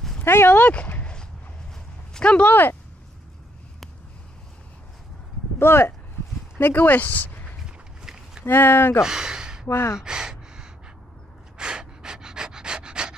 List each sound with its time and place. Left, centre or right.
0.2 s speech: left
2.1 s a sound: left
2.4 s speech: left
5.6 s speech: left
6.6 s speech: left
7.6 s walk: centre
8.5 s speech: left
9.0 s speech: centre
9.7 s speech: left
9.9 s gasp: centre
11.5 s pant: centre